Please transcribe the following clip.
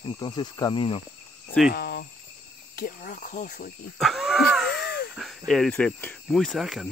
Entonces camino. Sí. Wow. Get real close, Lucky. Ella dice, muy cerca.